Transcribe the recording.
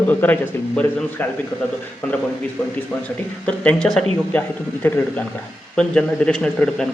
करायचे असतील, बरेच जण स्कॅल्पिंग करतात 15 पॉईंट, 20 पॉईंट, 30 पॉईंटसाठी, तर त्यांच्यासाठी योग्य आहे, तुम्ही इथे ट्रेड प्लॅन करा. पण ज्यांना directional trade plan